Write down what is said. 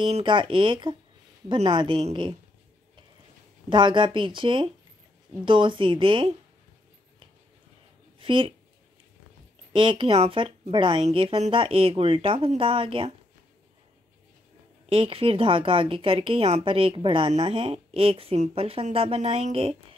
3 का 1 बना देंगे, धागा पीछे, 2 सीधे, फिर एक यहाँ पर बढ़ाएंगे फंदा, एक उल्टा फंदा आ गया, एक फिर धागा आगे करके यहाँ पर एक बढ़ाना है, एक सिंपल फंदा बनाएंगे।